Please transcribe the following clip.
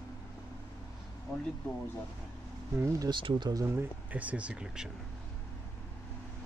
Only 2000 रुपये। Just 2000 में ऐसे ऐसे कलेक्शन।